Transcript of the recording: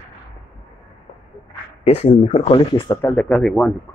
Es el mejor colegio estatal de acá de Huánuco.